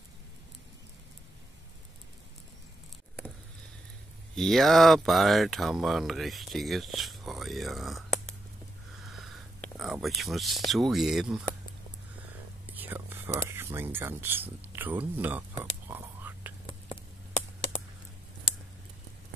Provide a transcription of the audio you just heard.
Ja, bald haben wir ein richtiges Feuer. Aber ich muss zugeben, ich habe fast meinen ganzen Zunder verbraucht.